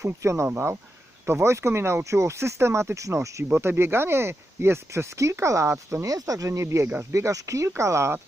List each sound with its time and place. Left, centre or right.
0.0 s speech: right